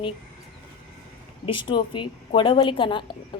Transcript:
Dystrophy, కొడవలి కణ.